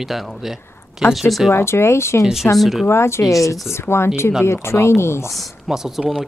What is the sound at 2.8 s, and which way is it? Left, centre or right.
Speech, left.